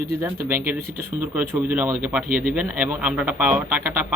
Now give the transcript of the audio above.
যদি দেন তো ব্যাংকের রিসিপ্টটা সুন্দর করে ছবি তুলে আমাদেরকে পাঠিয়ে দিবেন এবং আমরা টাকাটা।